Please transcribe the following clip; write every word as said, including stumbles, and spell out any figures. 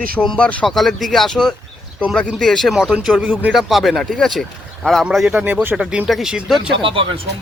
সোমবার সকালের দিকে আসো তোমরা কিন্তু এসে মটন চর্বি ঘুগনিটা পাবে না, ঠিক আছে? আর আমরা যেটা নেবো সেটা ডিমটা কি সিদ্ধ হচ্ছে? পাবেন।